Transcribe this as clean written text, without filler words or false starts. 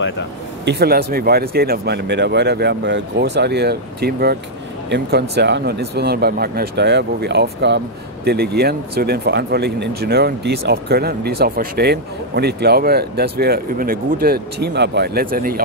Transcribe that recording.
Ich verlasse mich weitestgehend auf meine Mitarbeiter. Wir haben großartige Teamwork im Konzern und insbesondere bei Magna Steyr, wo wir Aufgaben delegieren zu den verantwortlichen Ingenieuren, die es auch können und die es auch verstehen. Und ich glaube, dass wir über eine gute Teamarbeit letztendlich